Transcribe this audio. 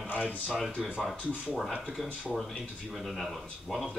I decided to invite two foreign applicants for an interview in the Netherlands. One of